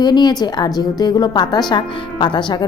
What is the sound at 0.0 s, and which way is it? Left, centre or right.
A woman's voice, left.